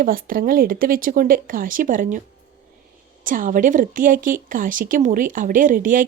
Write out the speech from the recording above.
വസ്ത്രങ്ങൾ എടുത്തു വെച്ചുകൊണ്ട് കാശി പറഞ്ഞു. ചാവടി വൃത്തിയാക്കി കാശിക്ക് മുറി അവിടെ റെഡിയാക്കി.